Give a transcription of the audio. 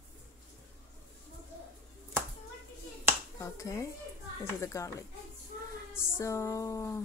Okay, this is the garlic. So.